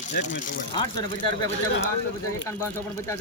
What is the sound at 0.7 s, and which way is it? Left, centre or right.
Speech, centre.